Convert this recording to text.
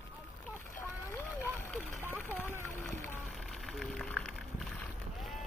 अच्छा पानी।